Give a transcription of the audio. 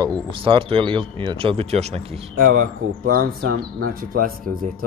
U startu, ili će li biti još nekih? Evo ovako, u planu sam, znači, plastike uzeti.